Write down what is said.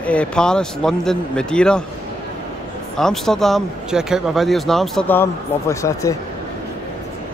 Paris, London, Madeira, Amsterdam. Check out my videos in Amsterdam, lovely city.